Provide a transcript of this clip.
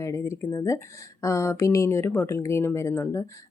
Add ചെയ്തിരിക്കുന്നത്. പിന്നെ ഇനി ഒരു ബോട്ടിൽ ഗ്രീനും വരുന്നുണ്ട്.